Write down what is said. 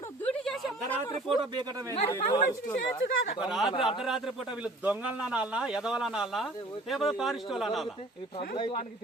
Duty చేసే అర్ధరాత్రి పూట బీకటం ఏంది? మరి పని మనిషికి చేయొచ్చు కదా. ఒక రాత్రి అర్ధరాత్రి పూట వీళ్ళు దొంగలనాలనా, ఎదవలనాలనా, లేకపోతే పారిస్టోలనాలా? ఇది ప్రభుత్వానికి.